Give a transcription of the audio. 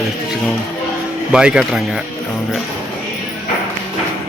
பாய் காட்டுறாங்க அவங்க.